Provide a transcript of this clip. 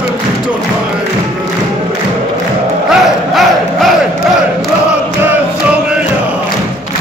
Toch maar even. Hey, hey, hey, hey, laat de zon in.